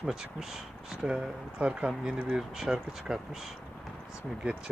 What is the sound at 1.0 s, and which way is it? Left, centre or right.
Speech, right.